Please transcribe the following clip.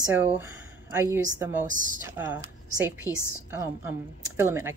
So I use the most safe piece filament I